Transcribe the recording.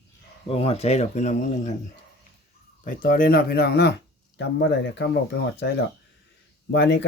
บ่ฮอดใจดอกพี่น้องมึงหนึ่งหัน ไปต่อเลยเนาะพี่น้องเนาะจำบ่ได้แล้วคำบอกไปฮอดใจแล้ว บาดนี้